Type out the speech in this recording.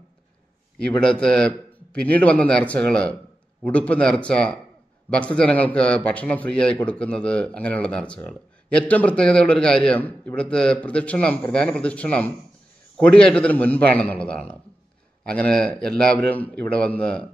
ഇവിടുത്തെ പിന്നീട് വന്ന നേർച്ചകൾ, ഉടുപ്പ് നേർച്ച, ഭക്തജനങ്ങൾക്ക് ഭക്ഷണം ഫ്രീ ആയി കൊടുക്കുന്നത്, അങ്ങനെയുള്ള നേർച്ചകൾ. ഏറ്റവും പ്രത്യേകതയുള്ളൊരു കാര്യം ഇവിടുത്തെ പ്രദക്ഷിണം, പ്രധാന പ്രദക്ഷിണം കൊടികയറ്റത്തിന് മുൻപാണെന്നുള്ളതാണ്. അങ്ങനെ എല്ലാവരും ഇവിടെ വന്ന്.